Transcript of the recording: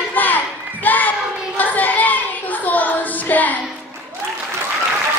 Kthehuni, mos e leni Kosovën shkret.